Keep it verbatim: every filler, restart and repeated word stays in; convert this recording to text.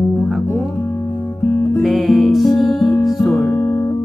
하고 레, 시, 솔.